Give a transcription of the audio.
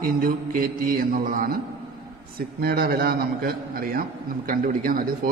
Into KT എന്നുള്ളതാണ്. സിഗ്മയുടെ വില നമുക്ക് അറിയാം, നമുക്ക് കണ്ടുപിടിക്കാം. That is.